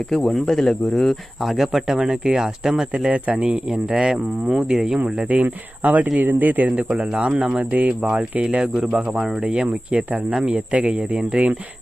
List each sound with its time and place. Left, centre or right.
0.1 s speech: centre
3.1 s speech: right; by 4.9 s centre
5.0 s speech: right
5.4 s speech: right
6.7 s speech: right
8.4 s speech: right
9.4 s speech: right